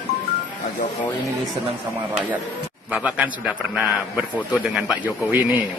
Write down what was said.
Pak Jokowi ini senang sama rakyat. Bapak kan sudah pernah berfoto dengan Pak Jokowi nih.